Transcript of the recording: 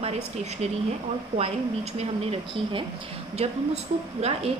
हमारे स्टेशनरी हैं और कॉइल बीच में हमने रखी है। जब हम उसको पूरा एक